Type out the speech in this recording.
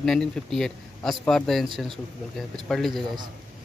1958 as per the ancient बोल के कुछ पढ़ लीजिएगा इस।